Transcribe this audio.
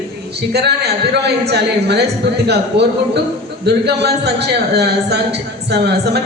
శిఖరాన్ని అధిరోహించాలి మనస్ఫూర్తిగా కోరుకుంటూ దుర్గమ్మ సంక్షేమ.